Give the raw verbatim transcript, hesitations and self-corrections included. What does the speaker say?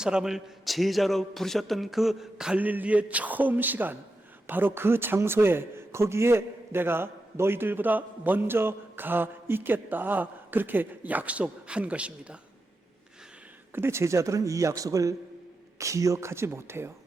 사람을 제자로 부르셨던 그 갈릴리의 처음 시간, 바로 그 장소에 거기에 내가 너희들보다 먼저 가 있겠다. 그렇게 약속한 것입니다. 근데 제자들은 이 약속을 기억하지 못해요.